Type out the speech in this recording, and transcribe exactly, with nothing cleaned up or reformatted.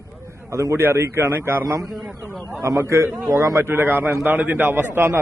അതും കൂടി അറിയിക്കുകയാണ്. കാരണം നമുക്ക് പോകാൻ പറ്റൂല. കാരണം എന്താണ് ഇതിന്റെ അവസ്ഥ എന്ന്.